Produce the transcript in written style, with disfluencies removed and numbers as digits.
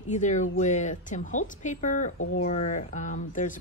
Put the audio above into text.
Either with Tim Holtz paper or there's a